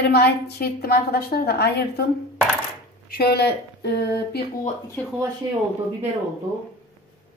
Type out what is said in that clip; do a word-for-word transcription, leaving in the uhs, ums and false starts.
Şey ettim arkadaşlar da ayırdım. Şöyle e, bir kova, iki kova şey oldu, biber oldu.